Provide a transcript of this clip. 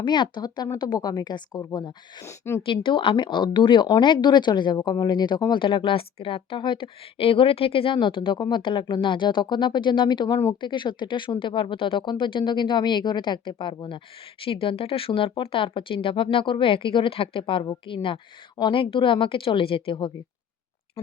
আমি আত্মহত্যার মতো বোকামি কাজ করব না। কিন্তু আমি দূরে, অনেক দূরে চলে যাব। কমলিনী তখন বলতে লাগলো, আজকে রাতটা হয়তো এই ঘরে থেকে যাও। নতুন তখন বলতে লাগলো, না, যতক্ষণ না পর্যন্ত আমি তোমার মুখ থেকে সত্যিটা শুনতে পারবো ততক্ষণ পর্যন্ত কিন্তু আমি এই ঘরে থাকতে পারবো না। সিদ্ধান্তটা শোনার পর তারপর চিন্তা ভাবনা করবো একই ঘরে থাকতে পারবো কি না। অনেক দূরে আমাকে চলে যেতে হবে।